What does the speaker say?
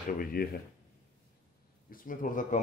वो ये है, इसमें थोड़ा सा कम।